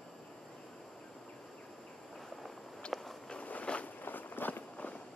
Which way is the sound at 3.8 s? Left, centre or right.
Left.